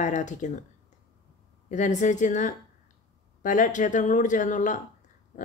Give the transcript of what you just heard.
ആരാധിക്കുന്നു. ഇതനുസരിച്ച് ഇന്ന് പല ക്ഷേത്രങ്ങളോട് ചേർന്നുള്ള.